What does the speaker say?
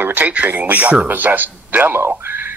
We were tape trading. We got the Possessed demo.